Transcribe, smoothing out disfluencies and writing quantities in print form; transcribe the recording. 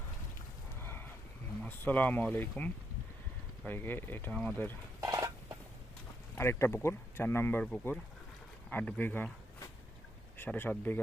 আসসালামু আলাইকুম ভাইকে, এটা আমাদের আরেকটা পুকুর, 4 নম্বর পুকুর, 8 বিঘা 7.5 বিঘা।